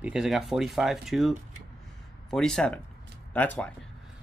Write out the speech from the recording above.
Because I got 45 to 47. That's why.